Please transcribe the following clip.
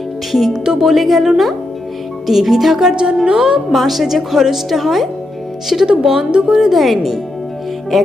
ঠিক তো বলে গেল না? টিভি থাকার জন্য মাসে যে খরচটা হয় সেটা তো বন্ধ করে দেয়নি।